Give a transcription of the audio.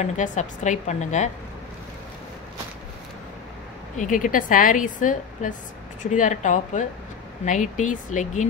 பண்ணுங்கள், சப்ஸ்கிரைப் பண்ணுங்கள். எங்ககிட்ட sarees plus churidar top, nighties, legging.